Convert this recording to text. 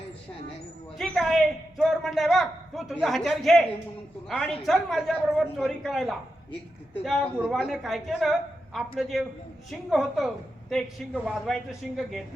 ठीक आहे. चोर म्हणलाय, बघ, तू तुझं हत्यार घे आणि चल माझ्याबरोबर चोरी करायला. त्या गुरुवाने काय केलं, आपलं जे शिंग होतं ते एक शिंग वाजवायचं शिंग घेतलं.